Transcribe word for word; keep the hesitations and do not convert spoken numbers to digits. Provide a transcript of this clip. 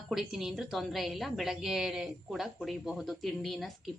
ಕುಡಿತೀನಿ ಅಂದರೆ ತೊಂದರೆ ಇಲ್ಲ, ಬೆಳಗ್ಗೆ ಕೂಡ ಕುಡಿಬಹುದು, ತಿಂಡಿನ ಸ್ಕಿಪ್.